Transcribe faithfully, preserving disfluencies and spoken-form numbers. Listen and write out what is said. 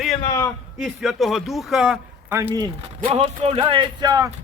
Сина і Святого Духа. Амінь. Благословляється.